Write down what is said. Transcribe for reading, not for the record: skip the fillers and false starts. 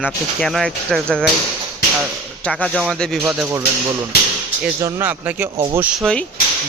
আপনি কেন একটা জায়গায় টাকা জমা দিয়ে বিপদে পড়বেন বলুন? এর জন্য আপনাকে অবশ্যই।